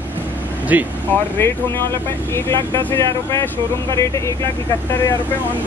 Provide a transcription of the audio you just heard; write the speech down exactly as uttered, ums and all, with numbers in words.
जी। और रेट होने वाला है एक लाख दस हज़ार रुपये। शोरूम का रेट है एक लाख इकहत्तर हज़ार रुपये ऑन।